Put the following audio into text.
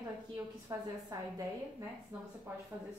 Aqui eu quis fazer essa ideia, né? Senão você pode fazer